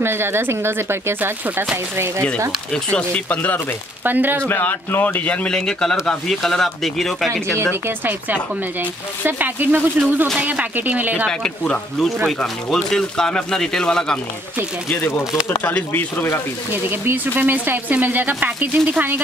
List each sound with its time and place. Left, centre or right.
0.0 s speech: right
2.7 s speech: centre
4.0 s speech: right
4.5 s a man's voice: left; by 7.2 s centre
9.2 s speech: right
11.2 s speech: centre
15.6 s a man's voice: centre
17.0 s speech: right